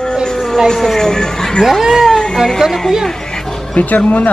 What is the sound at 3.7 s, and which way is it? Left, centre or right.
Speech, left.